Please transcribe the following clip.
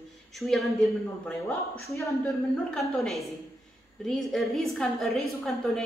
شوية غندير منه البريوه وشوية غندير منه الكانتونيزي، ال riso cantonese.